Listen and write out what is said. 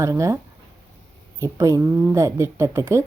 பாருங்க, இப்போ இந்த திட்டத்துக்கு.